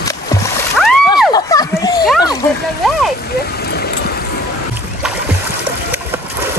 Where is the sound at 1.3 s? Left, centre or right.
Centre.